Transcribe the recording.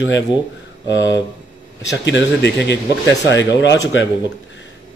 जो है वो शक की नज़र से देखेंगे। एक वक्त ऐसा आएगा और आ चुका है वो वक्त।